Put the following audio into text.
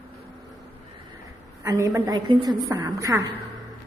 อันนี้บันไดขึ้นชั้น3ค่ะ